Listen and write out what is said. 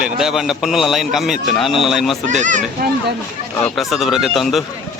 ದಯಬಂಡ ಪೊನ್ನುಲ line ಕಮ್ಮಿ ಇತ್ತು, ನಾನೆಲ್ಲ ಲೈನ್ ಮಸ್ತ್ ಉದ್ದ ಇತ್ತು. ಪ್ರಸಾದ ಬರದೆ ತಂದು.